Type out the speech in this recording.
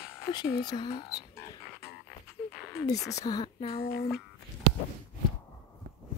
Oh, she needs a hat. This is her hat now on.